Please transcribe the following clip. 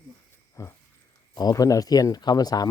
อ๋อ เพิ่นเอาเทียนเข้าพรรษา